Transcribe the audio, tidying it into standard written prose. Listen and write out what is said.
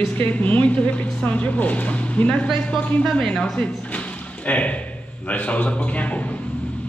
Isso que é muita repetição de roupa. E nós traz pouquinho também, né, Alcides? É, nós só usa pouquinha roupa.